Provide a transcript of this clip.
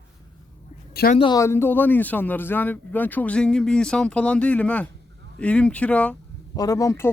Kendi halinde olan insanlarız. Yani ben çok zengin bir insan falan değilim he. Evim kira, arabam top.